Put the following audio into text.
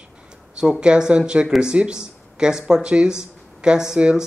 So cash and check receipts, cash purchase, cash sales.